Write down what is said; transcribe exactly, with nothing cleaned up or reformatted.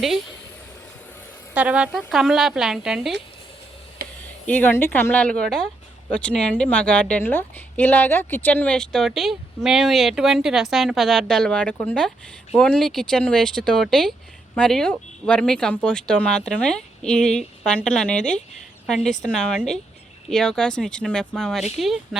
తర్వాత కమలా ప్లాంట్ అండి. ఇగోండి, కమలాలు కూడా వచ్చినాయండి మా గార్డెన్లో. ఇలాగా కిచెన్ వేస్ట్ తోటి మేము ఎటువంటి రసాయన పదార్థాలు వాడకుండా only kitchen waste తోటి మరియు వర్మీ కంపోస్ట్తో మాత్రమే ఈ పంటలు అనేది పండిస్తున్నామండి. ఈ అవకాశం ఇచ్చిన మెప్మా వారికి.